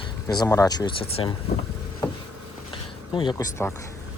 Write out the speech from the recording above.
Не заморачуються цим. Ну, якось так.